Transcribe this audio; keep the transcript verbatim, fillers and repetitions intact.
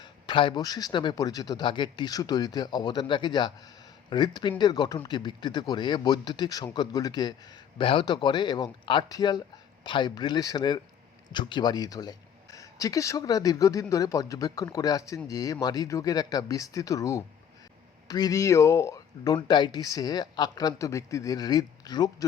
Fibrosis নামে পরিচিত দাগের টিস্যু তৈরিতে অবদান রাখে, যা হৃৎপিণ্ডের গঠনকে বিকৃত করে বৈদ্যুতিক সংকেতগুলিকে ব্যাহত করে এবং আর্ট্রিয়াল ফাইব্রিলেশনের ঝুঁকি বাড়িয়ে তোলে। চিকিৎসকরা দীর্ঘদিন ধরে পর্যবেক্ষণ করে আসছেন যে মাড়ির রোগের একটা বিস্তৃত রূপ পিরিওডোন্টাইটিসে আক্রান্ত ব্যক্তিদের হৃদরোগ।